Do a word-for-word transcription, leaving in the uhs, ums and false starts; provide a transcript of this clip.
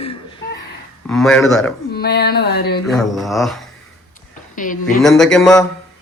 ഉമ്മയാണ് താരം. ഉമ്മയാണ് താരം. അല്ലാ. പിന്നെ പിന്നെന്തൊക്കെയമ്മ?